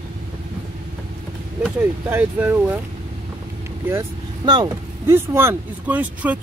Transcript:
Make sure you tie it very well. Yes. Now this one is going straight.